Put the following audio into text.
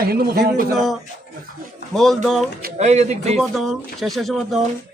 বিভিন্ন মূল দল, যুব দল, স্বেচ্ছাসেবক দল।